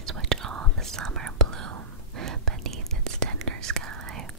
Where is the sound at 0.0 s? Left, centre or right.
Right.